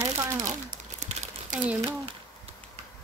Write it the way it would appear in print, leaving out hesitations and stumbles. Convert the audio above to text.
Hai đứa con ăn ổn. Ăn nhiều nữa không?